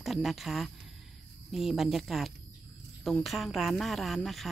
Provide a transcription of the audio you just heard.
กันนะคะ นี่บรรยากาศ ตรงข้างร้านหน้าร้านนะคะ